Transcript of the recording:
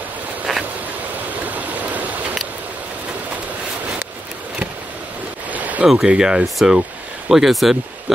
Okay guys, so like I said,